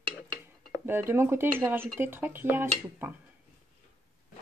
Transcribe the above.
De mon côté, je vais rajouter 3 cuillères à soupe.